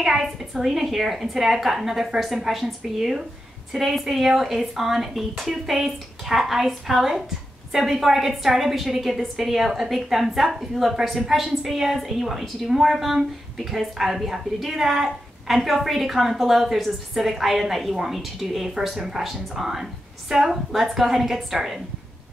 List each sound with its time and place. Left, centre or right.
0.0 s a woman's voice: centre